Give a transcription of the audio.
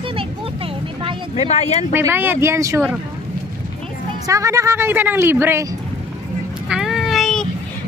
May pute, may bayad. May bayan. May bayad yan, sure. Saan ka nakakita ng libre? Ay!